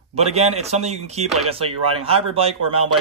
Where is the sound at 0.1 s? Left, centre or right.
Centre.